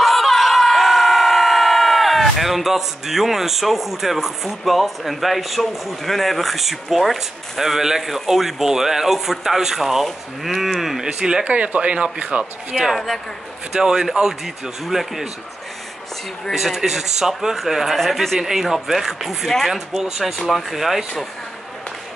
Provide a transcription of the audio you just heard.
En omdat de jongens zo goed hebben gevoetbald en wij zo goed hun hebben gesupport, hebben we lekkere oliebollen en ook voor thuis gehaald. Is die lekker? Je hebt al één hapje gehad. Vertel. Ja, lekker. Vertel in alle details, hoe lekker is het? Super Is het sappig? Heb je het in één hap weg? Proef je de krentenbollen? Zijn ze lang gereisd? Of?